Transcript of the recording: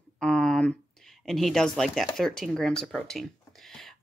And he does like that, 13 grams of protein.